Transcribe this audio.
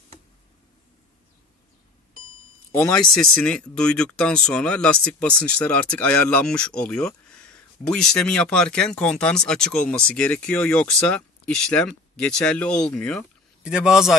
Onay sesini duyduktan sonra lastik basınçları artık ayarlanmış oluyor. Bu işlemi yaparken kontağınız açık olması gerekiyor. Yoksa işlem geçerli olmuyor. Bir de bazı